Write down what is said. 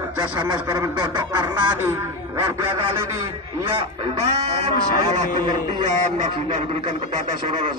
Kerjasama sekarang Dodok Karnadi luar biasa kali ini. Iya, dan salah pengertian maksudnya diberikan kepada saudara.